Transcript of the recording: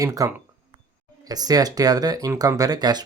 Income. SC ST ಆದರೆ income ಬೇರೆ, caste.